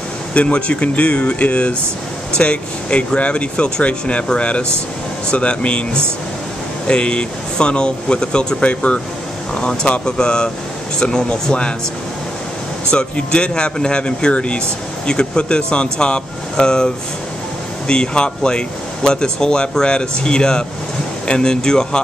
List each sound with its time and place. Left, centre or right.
0.3 s speech: left
6.9 s speech: left
12.9 s speech: centre